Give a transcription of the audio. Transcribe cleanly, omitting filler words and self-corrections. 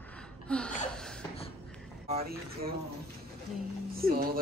Body too. So.